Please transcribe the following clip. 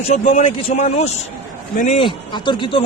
সংসদ ভবনে কিছু মানুষ মানে আতর্কিত।